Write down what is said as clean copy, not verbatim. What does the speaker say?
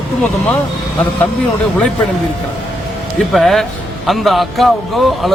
ஒட்டுமொத்தமா அந்த தம்பியினுடைய உழைப்பை நம்பி இருக்கிறாங்க. இப்ப அந்த அக்காவுக்கோ அல்லது